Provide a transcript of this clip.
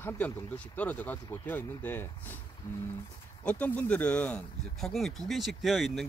한 뼘 정도씩 떨어져 가지고 되어 있는데, 어떤 분들은 이제 타공이 두 개씩 되어 있는.